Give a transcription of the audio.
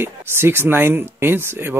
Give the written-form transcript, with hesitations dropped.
69 inch এবং।